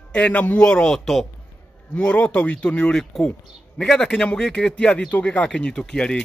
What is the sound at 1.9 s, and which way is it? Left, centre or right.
A man's voice, centre.